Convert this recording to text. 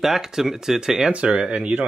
Back to answer it, and you don't.